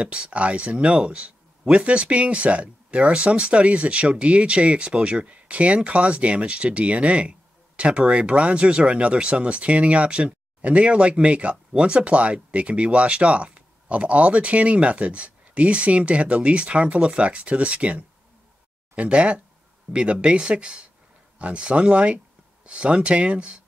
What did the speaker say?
Lips, eyes, and nose. With this being said, there are some studies that show DHA exposure can cause damage to DNA. Temporary bronzers are another sunless tanning option, and they are like makeup. Once applied, they can be washed off. Of all the tanning methods, these seem to have the least harmful effects to the skin. And that be the basics on sunlight, suntans,